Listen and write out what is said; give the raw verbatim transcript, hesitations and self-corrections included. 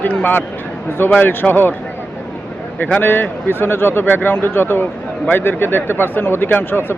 মাঠ, জুবাইল শহর। এখানে পিছনে যত ব্যাকগ্রাউন্ডে যত ভাইদেরকে দেখতে পাচ্ছেন, অধিকাংশ হচ্ছে।